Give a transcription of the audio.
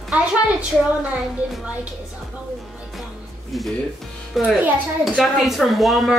I tried a churro and I didn't like it, so I probably won't like that one. You did? But yeah, I tried got these from Walmart.